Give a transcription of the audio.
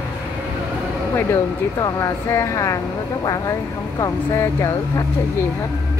Ngoài đường chỉ toàn là xe hàng thôi các bạn ơi, không còn xe chở khách hay gì hết.